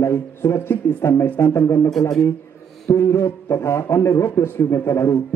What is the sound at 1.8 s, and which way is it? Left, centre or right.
Speech, centre.